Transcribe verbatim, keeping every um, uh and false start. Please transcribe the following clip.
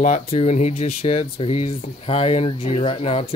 Lot too, and he just shed, so he's high energy right now too.